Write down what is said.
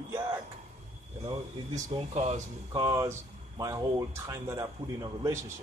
Yak. You know, is this gonna cause my whole time that I put in a relationship?